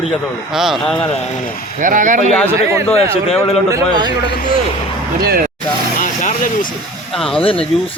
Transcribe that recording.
കുടിക്കത്തുള്ളൂ. അങ്ങനെ അങ്ങനെ. വേറെ ഇപ്പൊ ഈ ആശുപത്രി കൊണ്ടുപോയ തേവള്ളിലോട്ട് പോയ. Sharjah juice. ആ, അത് തന്നെ ജ്യൂസ്.